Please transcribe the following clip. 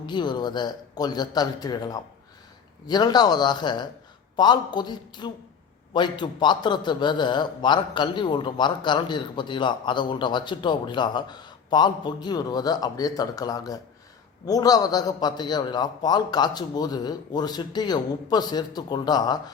பொங்கி வருவதை கொஞ்சம் தவிர்த்து விடலாம். இரண்டாவதாக, பால் கொதிக்கும் வைக்கும் பாத்திரத்தை மேலே மரக்கல்லி ஒன்று, மரக்கரண்டி இருக்குது பார்த்தீங்களா, அதை ஒன்றை வச்சுட்டோம் அப்படின்னா பால் பொங்கி வருவதை அப்படியே தடுக்கலாங்க. மூன்றாவதாக பார்த்தீங்க அப்படின்னா, பால் காய்ச்சும் போது ஒரு சிட்டிகை உப்பை சேர்த்து கொண்டால்.